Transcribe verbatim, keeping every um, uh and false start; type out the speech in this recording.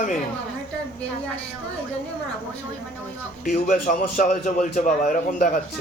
আমি। ওভারিটা বেরিয়ে আসতো, এই জন্য আমার অপারেশন। টিউবের সমস্যা হয়েছে বলছে বাবা, এরকম দেখাচ্ছে।